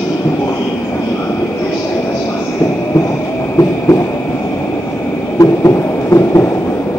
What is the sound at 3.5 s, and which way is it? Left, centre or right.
Train, left.